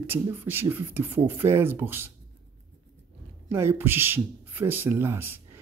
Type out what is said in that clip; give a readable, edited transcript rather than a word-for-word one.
Ne fa hyɛ 54 first box. Na ayɛ position first and last.